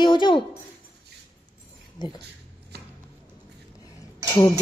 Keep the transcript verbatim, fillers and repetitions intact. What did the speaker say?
हो जाऊं, देखो छोड़।